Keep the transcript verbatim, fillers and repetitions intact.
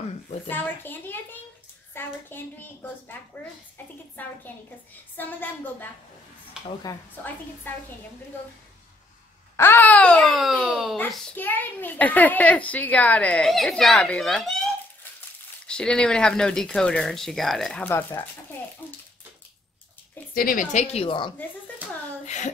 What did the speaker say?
With the Sour candy, I think. Sour candy goes backwards. I think it's sour candy because some of them go backwards. Okay. So I think it's sour candy. I'm gonna go. Oh! That scared me, guys. She got it. Good job, Ava. She didn't even have no decoder and she got it. How about that? Okay. It's Didn't even take you long. This is the clothes.